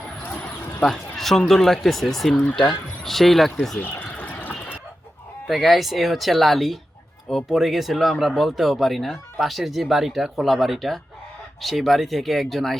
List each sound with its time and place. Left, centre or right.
0.8 s speech: centre
4.0 s a sound: left
5.5 s speech: centre